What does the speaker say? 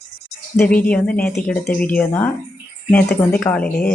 இந்த வீடியோ வந்து நேற்றுக்கு எடுத்த வீடியோ தான். நேற்றுக்கு வந்து காலையிலேயே.